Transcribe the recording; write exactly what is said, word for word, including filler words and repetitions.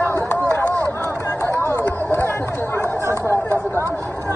La hiérarchie a été respectée ce soir dans cette affiche.